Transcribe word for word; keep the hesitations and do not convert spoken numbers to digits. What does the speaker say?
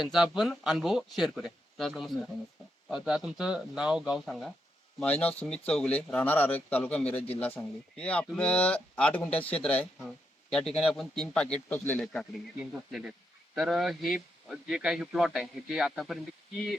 त्यांचा आपण अनुभव शेअर करूया. तर नमस्कार. नमस्कार. आता तुमचं नाव, गाव सांगा. माझे नाव सुमित चौगुले, राहणार आरग, तालुका मिरज, जिल्हा सांगली. हे आपलं आठ गुंठ्यात क्षेत्र आहे. हं. या ठिकाणी आपण तीन पाकिट टोचलेले आहेत काकडी. तीन बसलेले आहेत. तर हे जे काही प्लॉट आहे, ह्याचे आतापर्यंत किती?